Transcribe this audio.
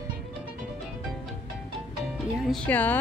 Yan siya.